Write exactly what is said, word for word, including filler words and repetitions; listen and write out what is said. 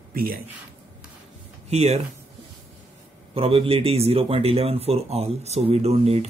P I. Here probability is zero point one one for all, so we don't need.